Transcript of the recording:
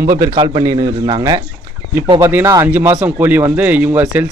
ரொம்ப பேர் கால் பண்ணின்னு இருந்தாங்க. இப்போ பார்த்தீங்கன்னா 5 மாதம் கோழி வந்து இவங்க சேல்ஸ்.